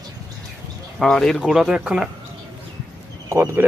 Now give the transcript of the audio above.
আর এর গোড়াতে একখানা কদবেল।